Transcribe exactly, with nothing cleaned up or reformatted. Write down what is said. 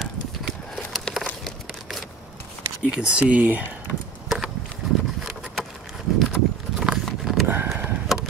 You can see.